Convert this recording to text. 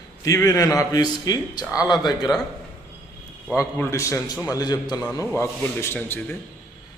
TV9 ఆఫీస్కి చాలా దగ్గర, వాకబుల్ డిస్టెన్స్. మళ్ళీ చెప్తున్నాను, వాకబుల్ డిస్టెన్స్ ఇది.